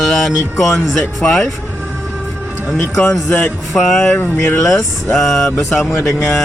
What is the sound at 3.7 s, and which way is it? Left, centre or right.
Speech, centre.